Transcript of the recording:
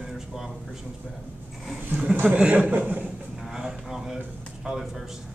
Inter squad when Christian was batting. Nah, I don't know. It's probably the first.